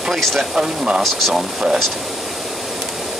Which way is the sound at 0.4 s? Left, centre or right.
Centre.